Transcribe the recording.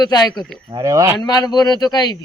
ऐकतो. अरे वा. आणि मला बोलवतो काही बी.